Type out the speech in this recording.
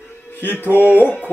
人。